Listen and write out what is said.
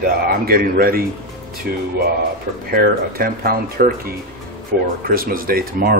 I'm getting ready to prepare a 10-pound turkey for Christmas Day tomorrow.